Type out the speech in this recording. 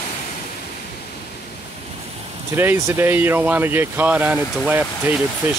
Today's the day you don't want to get caught on a dilapidated fish.